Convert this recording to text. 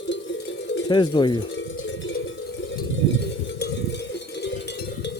Tez doyuyor.